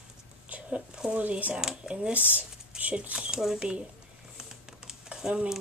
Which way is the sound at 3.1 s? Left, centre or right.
Centre.